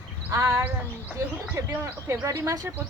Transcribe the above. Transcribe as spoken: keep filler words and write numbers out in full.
আর যেহেতু ফেব্রুয়ারি ফেব্রুয়ারি মাসের।